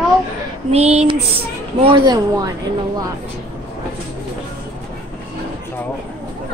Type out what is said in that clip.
Means more than one and a lot.